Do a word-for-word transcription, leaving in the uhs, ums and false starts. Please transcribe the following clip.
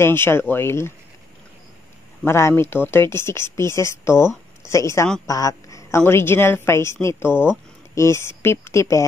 Essential oil. Marami to. thirty-six pieces to sa isang pack. Ang original price nito is fifty pesos.